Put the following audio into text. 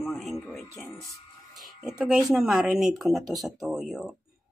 Mga ingredients. Ito guys, na marinate ko na to sa toyo.